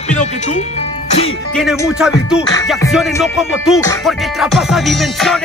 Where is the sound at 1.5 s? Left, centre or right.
Centre.